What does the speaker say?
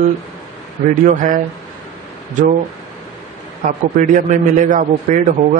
Video है जो आपको PDF में मिलेगा, वो पेड होगा।